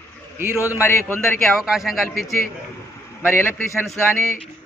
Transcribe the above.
ఈరోజు మరి కొందరికి అవకాశం కల్పించి మరి ఎలక్ట్రీషియన్స్ కానీ.